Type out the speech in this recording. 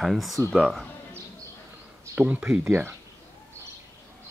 禅寺的东配殿。